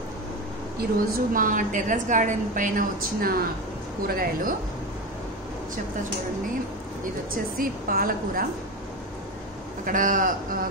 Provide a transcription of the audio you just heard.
ఈరోజు మా terrace garden పైన వచ్చిన కూరగాయలు చెప్తా చూడండి. ఇది వచ్చేసి పాలకూర. అక్కడ.